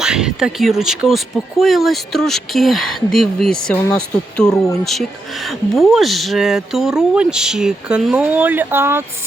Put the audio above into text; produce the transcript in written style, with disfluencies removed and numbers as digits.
Так, Юрочка успокоїлась трошки. Дивися, у нас тут турончик. Боже, турончик 0 АЦ.